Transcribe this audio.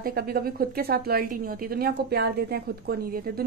कभी कभी खुद के साथ लॉयल्टी नहीं होती, दुनिया को प्यार देते हैं, खुद को नहीं देते।